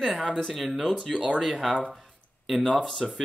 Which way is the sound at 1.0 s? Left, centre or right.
Centre.